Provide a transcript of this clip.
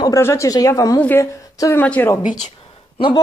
Obrażacie, że ja wam mówię, co wy macie robić. No bo.